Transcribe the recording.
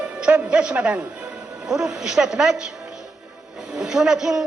Çok geçmeden kurup işletmek, hükümetin.